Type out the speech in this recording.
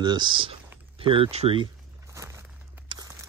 This pear tree.